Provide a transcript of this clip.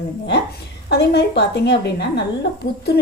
அதே மாதிரி பார்த்தீங்க அப்படின்னா நல்ல புத்துணர்ச்சி.